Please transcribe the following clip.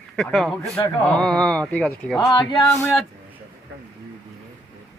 ଆଗେ ମୋକେ ଦେଖ। ହଁ, ହଁ, ଠିକ୍ ଅଛି, ଠିକ୍ ଅଛି। ହଁ, ଆଜ୍ଞା, ମୁଇଁ।